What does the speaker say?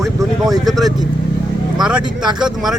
दोन्ही भाऊ एकत्र येतील. मराठी ताकद, मराठी.